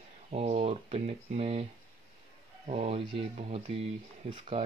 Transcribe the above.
और पिनिक में, और ये बहुत ही इसका।